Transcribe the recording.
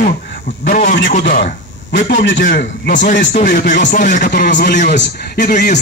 Дорога в никуда. Вы помните на своей истории эту Югославию, которая развалилась, и другие.